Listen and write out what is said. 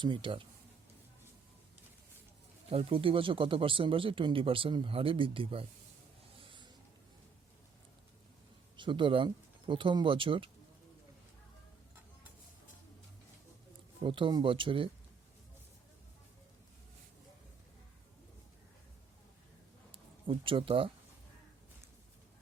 Metre. তাহলে প্রতি বছর কত পার্সেন্ট বাড়ছে? 20% হারে বৃদ্ধি পায়। সুতরাং প্রথম বছরে উচ্চতা।